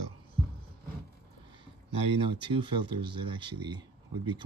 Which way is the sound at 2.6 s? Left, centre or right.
Centre.